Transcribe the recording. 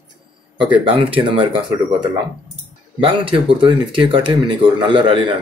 Okay, bank Nifty எந்த மாதிரி இருக்கான்னு சொல்லிட்டு பார்த்துடலாம். பேங்க் நிஃப்டியை பொறுத்தவரை நிஃப்டியை காட்டிலும் இன்னைக்கு ஒரு நல்ல ரேலி.